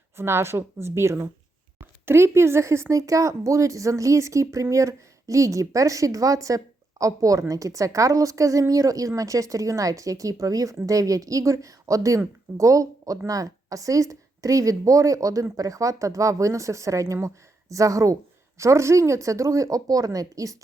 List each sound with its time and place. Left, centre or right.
0.2 s a woman's voice: right